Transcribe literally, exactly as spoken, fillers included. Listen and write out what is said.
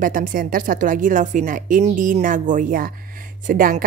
Batam Center, satu lagi Lovina Inn di Nagoya. Sedangkan